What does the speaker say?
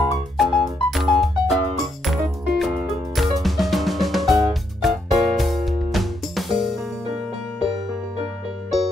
(no speech)